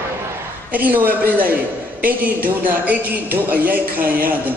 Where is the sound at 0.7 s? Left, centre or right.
Right.